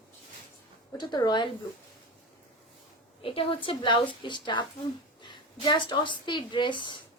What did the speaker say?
ওটা তো royal blue. এটা হচ্ছে ব্লাউজ পিসটা আপু, জাস্ট অস্থির ড্রেস।